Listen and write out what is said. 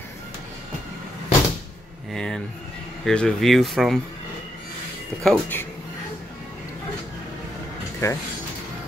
And here's a view from the coach. Okay.